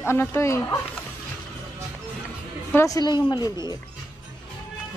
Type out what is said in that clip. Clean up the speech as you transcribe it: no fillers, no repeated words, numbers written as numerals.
Ano to eh. Wala sila yung maliliit.